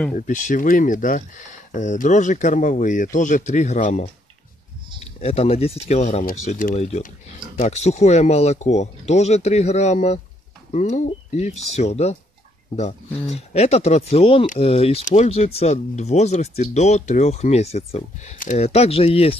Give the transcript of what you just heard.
Пищевыми, да. Дрожжи кормовые, тоже 3 грамма. Это на 10 килограммов все дело идет. Так, сухое молоко тоже 3 грамма. Ну и все, да? Да. Этот рацион используется в возрасте до 3 месяцев. Также есть.